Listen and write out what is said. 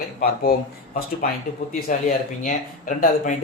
பார்ப்போம். First point, புத்திசாலியாக இருப்பீங்க. ரெண்டாவது பாயிண்ட்.